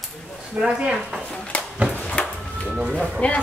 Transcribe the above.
Sebelah sini.